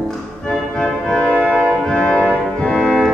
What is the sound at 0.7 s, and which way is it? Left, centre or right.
Organ, centre.